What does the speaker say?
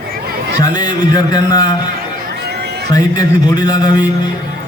शालेय विद्यार्थ्यांना साहित्याची गोडी लागावी.